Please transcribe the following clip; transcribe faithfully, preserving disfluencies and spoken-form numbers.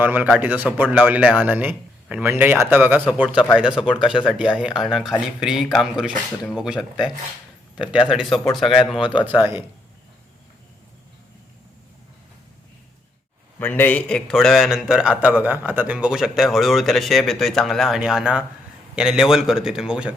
Normal काठीचा support लावलेला आहे आनाने. आणि मंडळी, आता बघा सपोर्टचा फायदा, सपोर्ट कशासाठी आहे. आणा खाली फ्री काम करू शकतो, तुम्ही बघू शकताय. तर त्यासाठी सपोर्ट सगळ्यात महत्त्वाचा आहे. मंडळी, एक थोड्या वेळानंतर आता बघा, आता तुम्ही बघू शकताय हळूहळू त्याला शेप येतोय चांगला आणि आणा याने लेवल करतोय, तुम्ही बघू शकता.